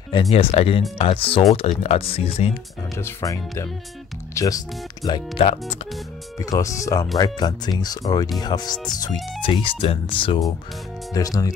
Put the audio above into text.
And yes, I didn't add salt, I didn't add seasoning. I'm just frying them just like that because ripe plantains already have sweet taste, and so there's no need.